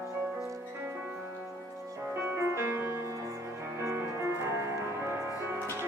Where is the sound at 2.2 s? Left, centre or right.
Right.